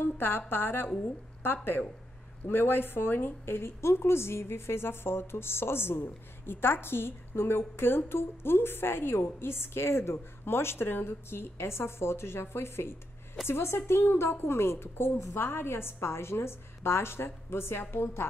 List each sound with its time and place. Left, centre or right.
0.0 s a woman's voice: left